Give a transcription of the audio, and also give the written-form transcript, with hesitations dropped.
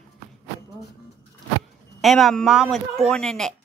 And my mom was born in the